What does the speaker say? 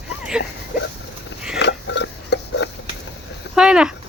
होय ना.